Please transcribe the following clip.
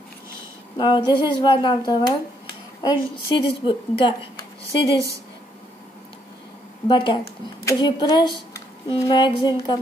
Now this is one of the one, and see this button. If you press, magazine comes.